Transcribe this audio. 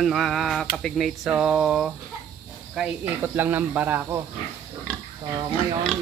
Mga kapigmate, so kaiikot lang ng barako. So ngayon,